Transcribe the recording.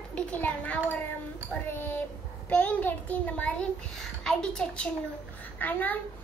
பிடிக்கலன்னா ஒரு பெயிண்ட் எடுத்து இந்த மாதிரி அடிச்சு வச்சிடணும். ஆனால்.